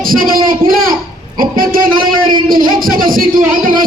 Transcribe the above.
లోక్సభలో కూడా అప్పట్లో 42 లోక్సభ సీట్లు ఆంధ్ర.